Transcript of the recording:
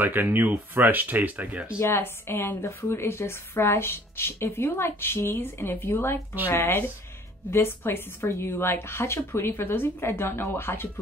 Like a new, fresh taste, I guess. Yes, and the food is just fresh. If you like cheese and if you like bread, this place is for you. Like khachapuri, for those of you that don't know what khachapuri